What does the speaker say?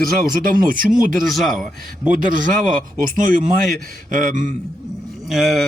Держава вже давно. Чому держава? Бо держава в основі має.